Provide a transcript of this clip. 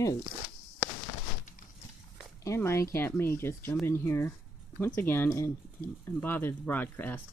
And my cat may just jump in here once again and bother the broadcast.